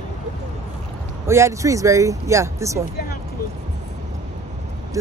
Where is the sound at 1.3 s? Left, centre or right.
Centre.